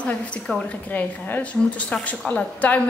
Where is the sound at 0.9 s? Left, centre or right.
Left.